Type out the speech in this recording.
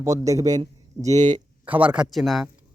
পর দেখবেন যে খাবার খাচ্ছে না।